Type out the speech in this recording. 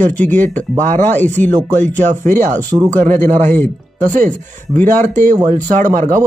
Churchgate 12 AC लोकलच्या फेऱ्या सुरू करण्यात येणार आहेत. तसेच विरार ते वलसाड मार्गावर.